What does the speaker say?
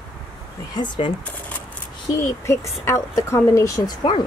My husband, he picks out the combinations for me.